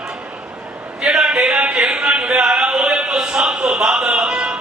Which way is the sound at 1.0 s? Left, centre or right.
Centre.